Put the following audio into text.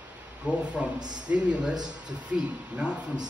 Go from stimulus to feet, not from